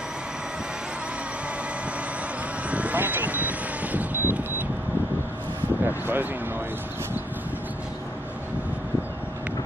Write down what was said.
Landing. That buzzing noise.